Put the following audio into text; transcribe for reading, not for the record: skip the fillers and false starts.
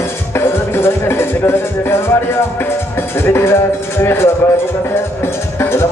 Los amigos, amigas, que se conectan del Calvario. De las para complacer.